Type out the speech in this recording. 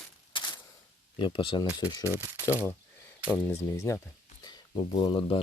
Я перше знайшов що до цього, але не зміг зняти, бо було над берегом.